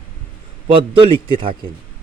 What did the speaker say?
পদ্য লিখতে থাকেন।